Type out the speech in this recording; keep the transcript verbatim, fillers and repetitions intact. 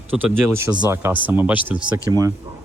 Тут відділ ще за касами, бачите, всякими.